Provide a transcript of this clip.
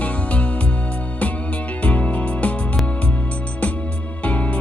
(no speech)